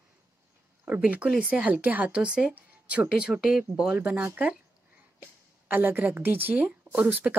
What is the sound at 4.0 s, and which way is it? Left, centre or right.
Speech, centre.